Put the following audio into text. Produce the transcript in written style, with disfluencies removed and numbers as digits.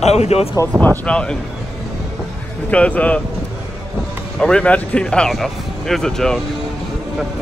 I only go, it's called Splash Mountain because are we at Magic Kingdom? I don't know. It was a joke.